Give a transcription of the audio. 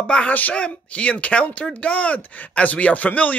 Hashem. He encountered God. As we are familiar.